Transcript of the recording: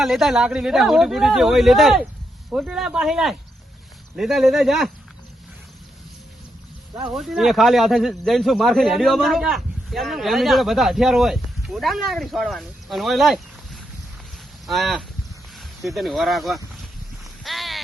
લેતા લાકડી લેતા, હોટી બુટી જે હોય લેતા. હોટી લાય, પાછી લાય. લેતા લેતા જા. લા, હોટી લાય. એ ખાલી હાથે જઈને શું માર ખાઈને હેડ્યું આવવાનું? જા. એમની જોડે બધા હથિયાર હોય. ગોડામ લાકડી છોડવાની. અને હોય લાય આયા સીતની હોર રાખવા.